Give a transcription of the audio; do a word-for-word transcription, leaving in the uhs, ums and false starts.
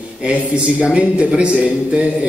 È fisicamente presente.